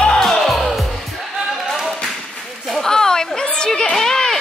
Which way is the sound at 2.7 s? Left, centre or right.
Centre.